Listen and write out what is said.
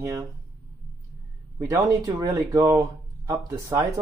Here. We don't need to really go up the sides.